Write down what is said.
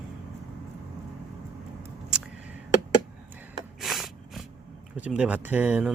지금 내 밭에는.